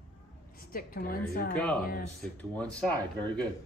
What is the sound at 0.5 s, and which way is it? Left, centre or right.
A woman's voice, left.